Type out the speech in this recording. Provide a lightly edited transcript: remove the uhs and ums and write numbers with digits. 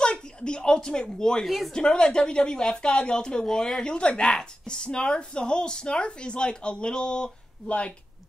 Like the Ultimate Warrior. Do you remember that WWF guy, the Ultimate Warrior? He looked like that. Snarf, the whole Snarf is like a little, like,